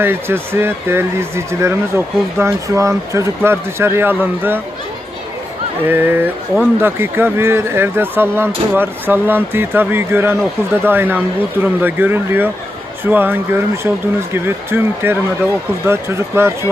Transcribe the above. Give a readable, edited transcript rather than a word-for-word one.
İlçesi değerli izleyicilerimiz, okuldan şu an çocuklar dışarıya alındı. 10 dakika bir evde sallantı var. Sallantıyı tabii gören okulda da aynen bu durumda görülüyor. Şu an görmüş olduğunuz gibi tüm Terme'de okulda çocuklar şu